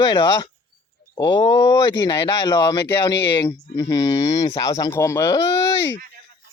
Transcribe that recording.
ด้วยเหรอ โอ้ย ที่ไหนได้รอแม่แก้วนี่เอง อื้อหือ สาวสังคมเอ้ย